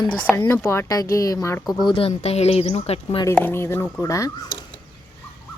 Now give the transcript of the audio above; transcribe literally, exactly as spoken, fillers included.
ಒಂದು ಸಣ್ಣ ಪಾಟಾಗಿ ಮಾಡ್ಕೋಬಹುದು ಅಂತ ಹೇಳಿ ಇದನ್ನು ಕಟ್ ಮಾಡಿದ್ದೀನಿ ಇದನ್ನು ಕೂಡ.